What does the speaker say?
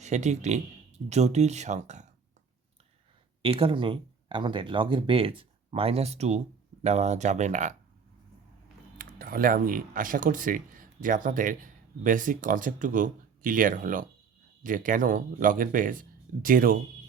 সেটি একটি জটিল সংখ্যা। এই কারণে আমাদের লগের বেজ -2 নেওয়া যাবে না। তাহলে আমি আশা করছি যে আপনাদের বেসিক কনসেপ্টটুকু ক্লিয়ার হলো যে কেন লগের বেজ 0।